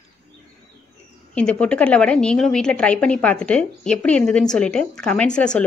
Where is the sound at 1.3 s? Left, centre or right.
Centre.